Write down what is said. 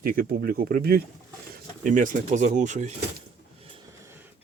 Тільки публіку приб'ють і місних позаглушують.